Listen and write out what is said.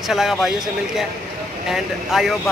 अच्छा लगा भाइयों से मिलके and I hope.